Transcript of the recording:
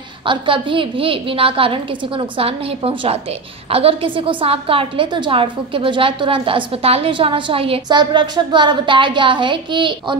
और कभी भी बिना कारण किसी को नुकसान नहीं पहुंचाते। अगर किसी को सांप काट ले तो झाड़ फूंक के बजाय तुरंत अस्पताल ले जाना चाहिए। सर्परक्षक द्वारा बताया गया है कि उन